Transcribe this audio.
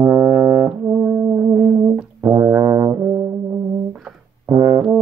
(no speech)